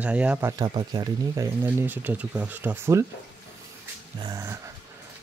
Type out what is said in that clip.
Saya pada pagi hari ini kayaknya ini sudah full. Nah,